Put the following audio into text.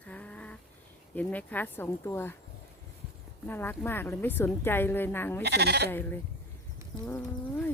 ค่ะ เห็นไหมคะสองตัว น่ารักมากเลยไม่สนใจเลยนางไม่สนใจเลย โอ้ย